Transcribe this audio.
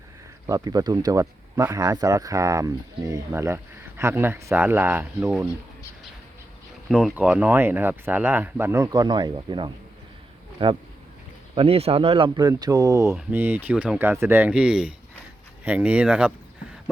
วาปีปทุมจังหวัดมหาสารคามนี่มาแล้วฮักนะศาลาโนนก่อน้อยนะครับศาลาบ้านโนนก่อน้อยว่ะพี่น้อง ครับ วันนี้สาวน้อยลำเพลินโชว์มีคิวทำการแสดงที่ แห่งนี้นะครับ